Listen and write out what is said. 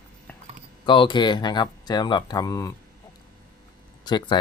ก็โอเคนะครับใช้สำหรับทำ เช็คสาย